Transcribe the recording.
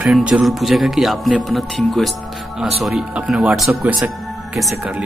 Friend जरूर पूछेगा कि आपने अपना थीम को अपने व्हाट्सएप को ऐसा कैसे कर लिया।